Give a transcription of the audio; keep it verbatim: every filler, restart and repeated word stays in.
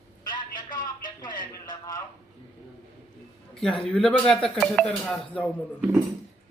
लागलं का हो आपल्या सोयाबीनला भाव? की हलविलं बघ आता कशा तर हा जाऊ म्हणून.